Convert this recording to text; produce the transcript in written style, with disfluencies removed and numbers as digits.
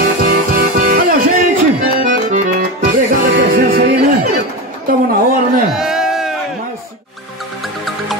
Olha, gente! Obrigado a presença aí, né? Tamo na hora, né? Mas...